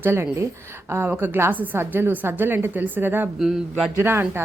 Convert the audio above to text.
సజ్జలండి. ఒక గ్లాసు సజ్జలు అంటే తెలుసు కదా, వజ్ర అంటారు.